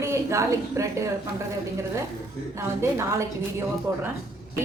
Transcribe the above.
Garlic bread பண்ணுறது அப்படிங்கிறத நான் வந்து நாளைக்கு வீடியோவாக போடுறேன்.